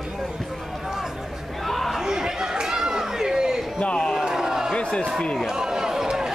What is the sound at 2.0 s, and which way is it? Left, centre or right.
Chatter, centre.